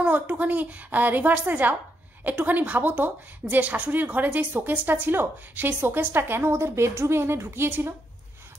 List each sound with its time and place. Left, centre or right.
0.0 s a woman's voice: right